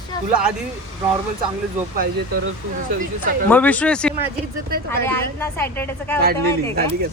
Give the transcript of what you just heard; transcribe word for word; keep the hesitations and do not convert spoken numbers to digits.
तुला आधी नॉर्मल चांगली झोप पाहिजे तरच तू दुसऱ्या दिवशी सकाळी मग विश्व माझी इज्जत नाही. अरे ऐक ना, सॅटर्डेचं काय होतं माहितीये का? काढलेली झाली का?